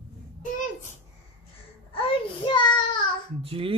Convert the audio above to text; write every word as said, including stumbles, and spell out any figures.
जी।